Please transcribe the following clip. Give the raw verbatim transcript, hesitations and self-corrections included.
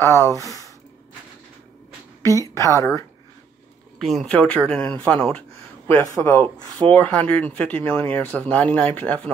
Of beet powder being filtered and then funneled with about four hundred fifty millimeters of ninety-nine percent ethanol.